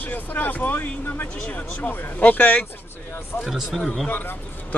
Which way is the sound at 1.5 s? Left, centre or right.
Left.